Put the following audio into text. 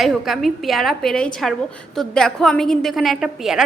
যাই হোক, আমি পেয়ারা পেরেই ছাড়বো। তো দেখো আমি কিন্তু এখানে একটা পেয়ারা।